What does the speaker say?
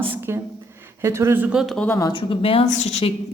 ki. Heterozigot olamaz. Çünkü beyaz çiçek.